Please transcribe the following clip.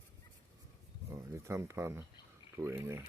O, i tam pan płynie.